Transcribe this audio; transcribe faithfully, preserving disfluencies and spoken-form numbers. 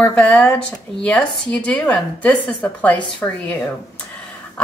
Veg? Yes, you do, and this is the place for you.